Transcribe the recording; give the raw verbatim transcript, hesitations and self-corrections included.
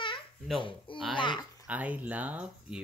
No, I I love you.